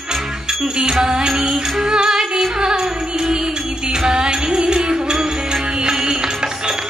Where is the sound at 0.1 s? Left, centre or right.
Centre.